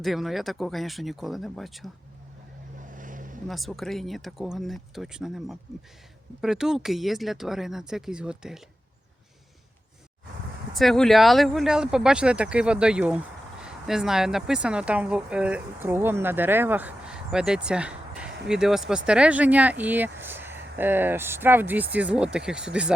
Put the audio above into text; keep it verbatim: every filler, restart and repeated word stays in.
Дивно, я такого, звісно, ніколи не бачила. У нас в Україні такого не, точно нема. Притулки є для тварин, а це якийсь готель. Це гуляли, гуляли, побачили такий водойом. Не знаю, написано там в- е, кругом на деревах ведеться відеоспостереження і е, штраф двісті злотих, як сюди.